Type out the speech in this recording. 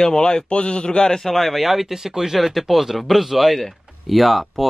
Imamo live, pozdrav za drugare sa live-a, javite se koji želite pozdrav, brzo, ajde. Ja,